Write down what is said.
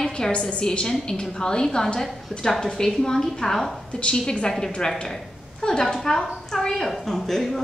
Care Association in Kampala, Uganda, with Dr. Faith Mwangi Powell, the Chief Executive Director. Hello, Dr. Powell. How are you? I'm very well.